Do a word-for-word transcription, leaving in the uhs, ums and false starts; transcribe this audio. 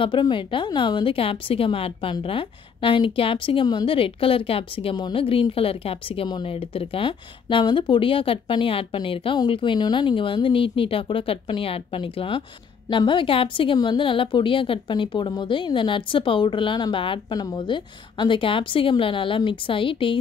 அப்புறமேட்டா நான் வந்து கேப்சிகம் ஆட் பண்ணுறேன். நான் இன்றைக்கி கேப்சிகம் வந்து red colour capsicum ஒன்று, green colour capsicum ஒன்று எடுத்திருக்கேன். நான் வந்து பொடியாக கட் பண்ணி ஆட் பண்ணியிருக்கேன். உங்களுக்கு வேணும்னா நீங்கள் வந்து நீட் நீட்டாக கூட கட் பண்ணி ஆட் பண்ணிக்கலாம். நம்ம கேப்சிகம் வந்து நல்லா பொடியாக கட் பண்ணி போடும்போது இந்த நட்ஸு பவுட்ரெலாம் நம்ம ஆட் பண்ணும்போது அந்த கேப்சிகமில் நல்லா மிக்ஸ் ஆகி டேஸ்ட்.